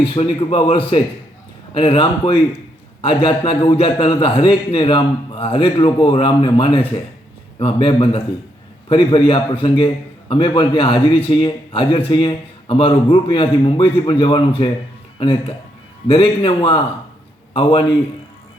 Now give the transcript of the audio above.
ઈશ્વરની કૃપા વરસશે જ. અને રામ કોઈ આ જાતના કે ઉજાતના નતા, હરેકને રામ, હરેક લોકો રામને માને છે, એમાં બે મત નથી. ફરી ફરી આ પ્રસંગે અમે પણ ત્યાં હાજર છીએ. અમારું ગ્રુપ અહીંયાથી મુંબઈથી પણ જવાનું છે અને દરેકને હું આ આવવાની.